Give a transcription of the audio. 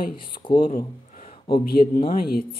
Скоро об'єднається.